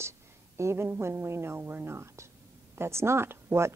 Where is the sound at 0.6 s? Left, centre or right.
Right.